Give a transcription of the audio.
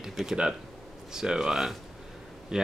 To pick it up. So, yeah.